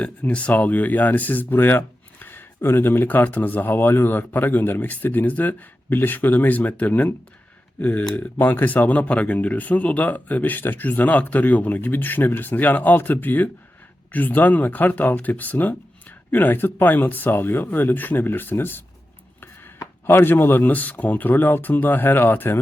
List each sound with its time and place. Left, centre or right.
0.0 s speech: centre
20.1 s speech: left